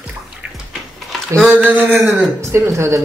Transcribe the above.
Ne. Stignuto da.